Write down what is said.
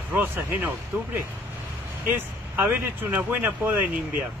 Rosas en octubre es haber hecho una buena poda en invierno.